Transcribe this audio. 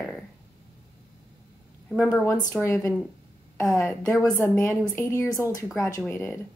I remember one story of there was a man who was 80 years old who graduated.